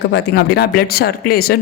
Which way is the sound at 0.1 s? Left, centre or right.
Left.